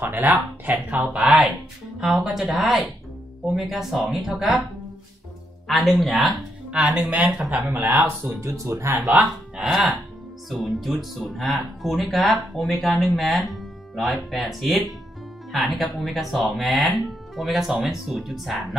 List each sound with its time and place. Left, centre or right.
0.0 s speech: right
2.0 s speech: centre
5.7 s speech: centre
6.7 s speech: centre
8.0 s speech: right
9.1 s speech: centre
10.5 s speech: centre